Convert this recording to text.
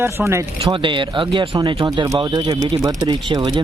1176, 1176 ભાવ થયો છે. બીટી 32 છે. વજન.